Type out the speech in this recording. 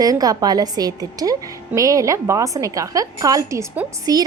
தேங்காய் பாலை சேர்த்துட்டு மேலே வாசனைக்காக 1/4 டீஸ்பூன் சீரகம்.